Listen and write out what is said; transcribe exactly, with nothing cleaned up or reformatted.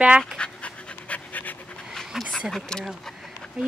Back. You silly girl. Are you